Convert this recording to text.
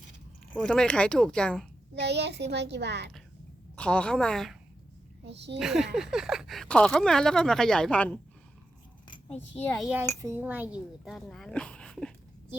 โอ้ทำไมขายถูกจัง แล้วยายซื้อมากี่บาท ขอเข้ามา ไม่เชื่อ ขอเข้ามาแล้วก็มาขยายพันธุ์ ไม่เชื่อยายซื้อมาอยู่ตอนนั้น